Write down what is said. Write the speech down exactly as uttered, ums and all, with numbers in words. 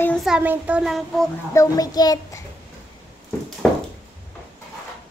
Yung semento nang po dumikit.